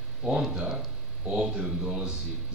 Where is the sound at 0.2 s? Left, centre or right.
Centre.